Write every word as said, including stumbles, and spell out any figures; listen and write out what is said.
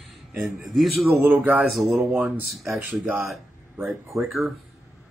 And these are the little guys. The little ones actually got ripe quicker.